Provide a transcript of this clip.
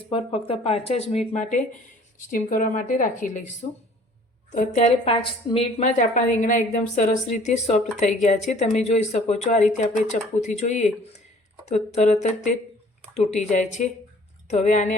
પર ફક્ત 5 જ મિનિટ માટે સ્ટીમ કરવા માટે રાખી લઈશું. તો અત્યારે 5 મિનિટમાં જ આપણા રીંગણા એકદમ સરસ રીતે સોફ્ટ થઈ ગયા છે. તમે જોઈ શકો છો, આ રીતે આપણે ચપ્પુથી જોઈએ તો તરત જ તે તૂટી જાય છે. તો હવે આને